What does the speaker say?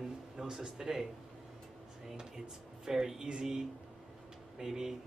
Gnosis today, saying it's very easy, maybe.